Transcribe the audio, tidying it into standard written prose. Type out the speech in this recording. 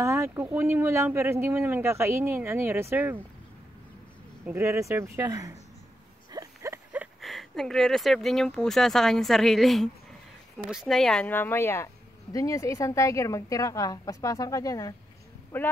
Lahat, kukunin mo lang pero hindi mo naman kakainin. Ano yung reserve? Nagre-reserve siya. Nagre-reserve din yung pusa sa kanyang sarili. Ubus na yan, mamaya. Doon yun sa isang tiger, magtira ka. Paspasan ka dyan, ha. Wala.